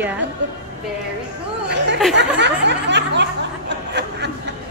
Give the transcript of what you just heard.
Very good.